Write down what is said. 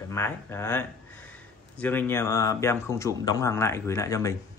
Thoải mái. Đấy. Riêng anh em bem không trụm đóng hàng lại gửi lại cho mình.